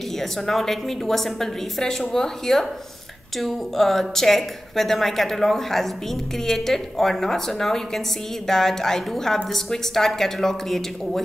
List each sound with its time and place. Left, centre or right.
0.2 s a woman's voice: centre